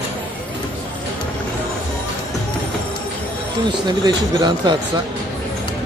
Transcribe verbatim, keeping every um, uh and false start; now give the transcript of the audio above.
Şunun üstüne bir de şu Grant'ı atsa.